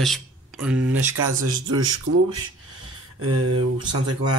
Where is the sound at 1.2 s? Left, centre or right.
Right.